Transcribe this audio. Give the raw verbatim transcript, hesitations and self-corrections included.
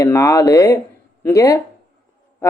நாலு, இங்கே.